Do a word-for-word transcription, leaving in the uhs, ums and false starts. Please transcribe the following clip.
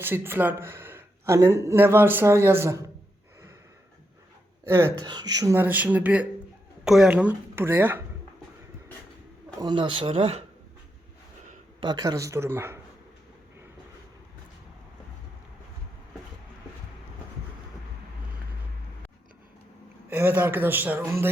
Falan, hani ne varsa yazın. Evet, şunları şimdi bir koyalım buraya. Ondan sonra bakarız duruma. Evet arkadaşlar, onu da